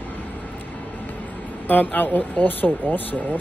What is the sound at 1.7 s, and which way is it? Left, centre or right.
Speech, left.